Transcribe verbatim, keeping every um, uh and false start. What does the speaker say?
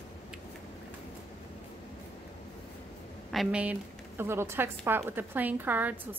I made a little tuck spot with the playing cards with